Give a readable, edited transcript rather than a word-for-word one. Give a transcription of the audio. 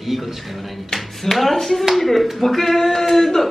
いいことしか言わないね。素晴らしすぎる。僕の。